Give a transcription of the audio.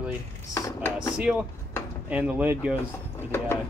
Seal, and the lid goes, the